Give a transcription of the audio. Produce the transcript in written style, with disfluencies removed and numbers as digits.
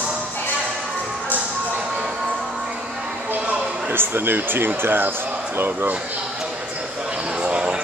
It's the new Team Taft logo on the wall.